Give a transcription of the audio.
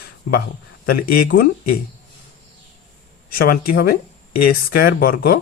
বাহু। তাহলে এ গুণ এ সমান কি হবে? এ স্কোয়ার বর্গ।